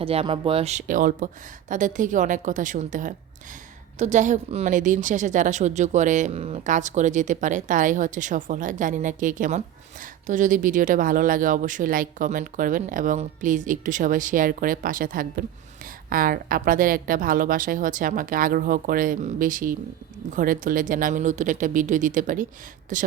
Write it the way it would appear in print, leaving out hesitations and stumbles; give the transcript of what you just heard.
যায় আমার বয়স অল্প, তাদের থেকে অনেক কথা শুনতে হয়। তো যাই হোক, মানে দিন শেষে যারা সহ্য করে কাজ করে যেতে পারে তারাই হচ্ছে সফল হয়। জানি না কে কেমন। তো যদি ভিডিওটা ভালো লাগে অবশ্যই লাইক কমেন্ট করবেন এবং প্লিজ একটু সবাই শেয়ার করে পাশে থাকবেন। আর আপনাদের একটা ভালোবাসাই হচ্ছে আমাকে আগ্রহ করে বেশি ঘরে তোলে যেন আমি নতুন একটা ভিডিও দিতে পারি। তো।